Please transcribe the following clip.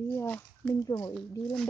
Mình vừa mới đi lần.